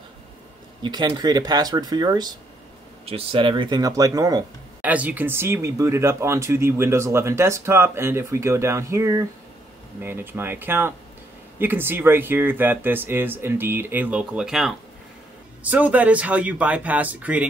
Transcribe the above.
You can create a password for yours. Just set everything up like normal. As you can see, we booted up onto the Windows 11 desktop, and if we go down here, manage my account, you can see right here that this is indeed a local account. So that is how you bypass creating